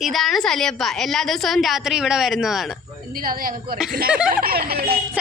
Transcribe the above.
ഇതാണ് സലിയപ്പ. എല്ലാ ദിവസവും രാത്രി ഇവിടെ വരുന്നതാണ്. എന്തിനാ ഞങ്ങൾക്ക് അറിയില്ല.